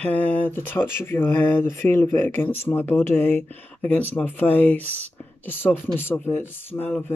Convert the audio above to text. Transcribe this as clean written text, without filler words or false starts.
Hair, the touch of your hair, the feel of it against my body, against my face, the softness of it, the smell of